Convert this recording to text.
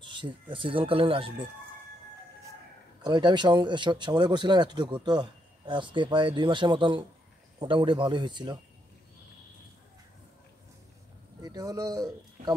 সিজনকালীন আসবে। কারণ এটা আমি সংগ্রহ করছিলাম এতটুকু, তো আজকে প্রায় 2 মাসের মতন মোটামুটি ভালোই হয়েছিল। এটা হলো।